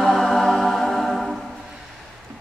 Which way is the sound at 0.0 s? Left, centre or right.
Centre.